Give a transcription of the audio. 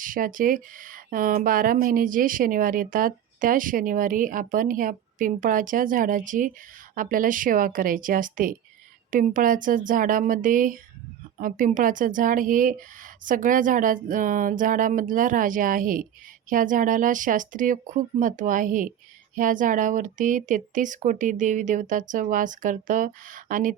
वर्षाचे 12 महिने जे शनिवार येतात त्या शनिवारी आपण ह्या पिंपळाच्या झाडाची आपल्याला सेवा करायची असते. पिंपळाचं झाड हे सगळ्या झाडामधला राजा आहे. ह्या झाडाला शास्त्रीय खूप महत्त्व आहे. ह्या झाडावरती 33 कोटी देवी देवताचं वास करतं आणि.